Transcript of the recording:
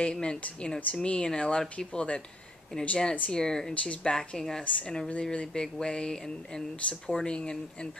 Statement, to me and a lot of people that, Janet's here and she's backing us in a really, really big way and supporting and.